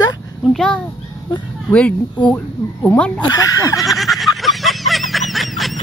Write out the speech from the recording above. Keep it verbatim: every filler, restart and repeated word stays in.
Unsa? Well, u- uman ata ko.